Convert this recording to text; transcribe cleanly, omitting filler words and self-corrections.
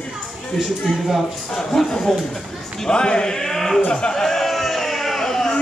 Is het inderdaad goed gevonden.